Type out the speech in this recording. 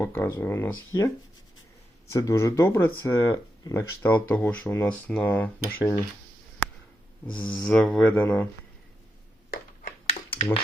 Показую, у нас є. Це дуже добре, це на кшталт того, що у нас на машині заведена.